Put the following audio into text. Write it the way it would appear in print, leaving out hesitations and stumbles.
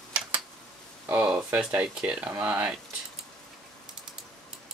Oh, first aid kit. I might.